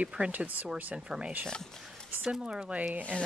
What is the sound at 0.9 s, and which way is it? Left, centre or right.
Speech, right.